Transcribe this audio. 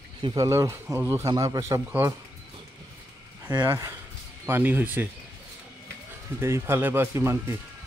সিফালৰ অজুখানা, পেচাব ঘৰ, সেয়া পানী হৈছে। এতিয়া ইফালে বা কিমান কি।